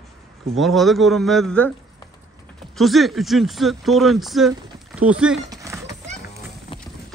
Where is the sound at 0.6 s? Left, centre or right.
Centre.